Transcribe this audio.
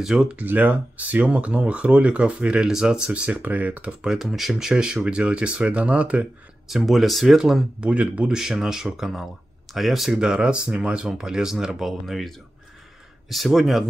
Идет для съемок новых роликов и реализации всех проектов. Поэтому чем чаще вы делаете свои донаты, тем более светлым будет будущее нашего канала. А я всегда рад снимать вам полезные рыболовные видео. И сегодня одно